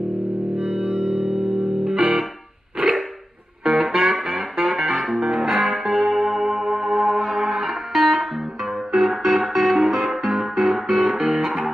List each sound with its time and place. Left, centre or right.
0.6 s music: right
3.6 s music: centre